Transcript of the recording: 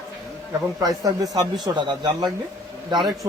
এবং প্রাইস থাকবে 2600 টাকা। যার লাগবে ডাইরেক্ট।